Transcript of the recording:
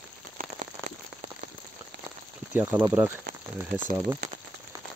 Tut yakala bırak hesabı.